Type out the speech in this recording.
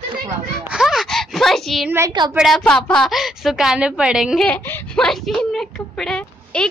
Machine में कपड़ा पापा सुखाने पड़ेंगे। मशीन में कपड़े। एक।